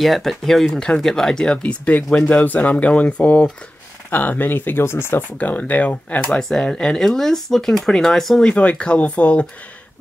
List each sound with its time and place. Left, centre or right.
0.0 s speech: centre
8.5 s speech: centre